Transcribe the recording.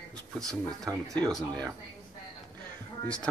Just put some of the tomatillos in there. These